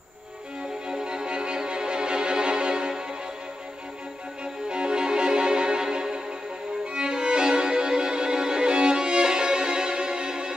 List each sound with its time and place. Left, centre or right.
0.8 s music: right
4.6 s music: right